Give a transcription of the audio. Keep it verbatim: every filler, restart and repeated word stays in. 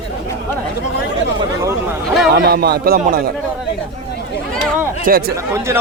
ஆமாம் ஆமாம், இப்போ தான் போனாங்க. சரி சரி. கொஞ்சம்.